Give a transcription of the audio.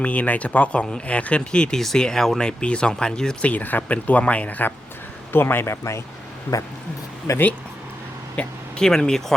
มีในเฉพาะของแอร์เคลื่อนที่ TCL ในปี 2024 นะครับ เป็นตัวใหม่นะครับ ตัวใหม่แบบไหน แบบนี้ เนี่ยที่มันมีค